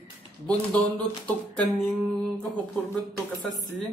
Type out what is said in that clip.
Bun dawn lutuk ka ning ka huphurh lutuk a sa si.